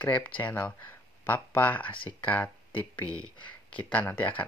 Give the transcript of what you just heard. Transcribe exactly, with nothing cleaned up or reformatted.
Channel Papa Asika T V. Kita nanti akan